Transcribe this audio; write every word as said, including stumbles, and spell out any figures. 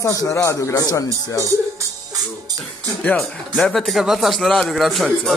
Bacaš na rad u Gračanici, jel? Jel, ne pete kad bacaš na rad u Gračanici, jel?